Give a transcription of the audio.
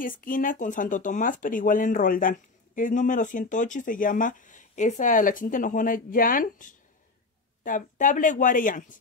Esquina con Santo Tomás, pero igual en Roldán. Es número 108 y se llama esa, la chinita enojona, Jan Table Ware Yan.